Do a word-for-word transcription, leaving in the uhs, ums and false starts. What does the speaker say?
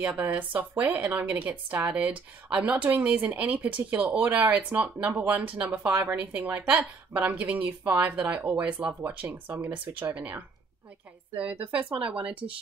Other software, and I'm going to get started. I'm not doing these in any particular order. It's not number one to number five or anything like that, but I'm giving you five that I always love watching. So I'm going to switch over now. Okay, so the first one I wanted to